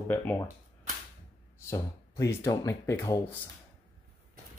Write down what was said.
Bit more. So please don't make big holes.